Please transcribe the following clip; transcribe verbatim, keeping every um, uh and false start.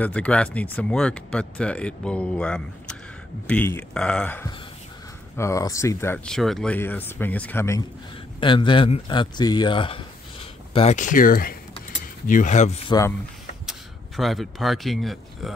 The grass needs some work, but uh, it will um, be, uh, I'll seed that shortly as spring is coming. And then at the uh, back here, you have um, private parking that uh,